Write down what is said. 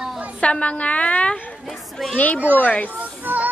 Sa mga neighbors.